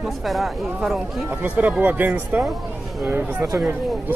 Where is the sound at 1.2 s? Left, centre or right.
Right.